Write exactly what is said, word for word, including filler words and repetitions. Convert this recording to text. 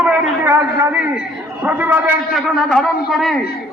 ইতিহাস জানি, প্রতিবাদের চেতনা ধারণ করি।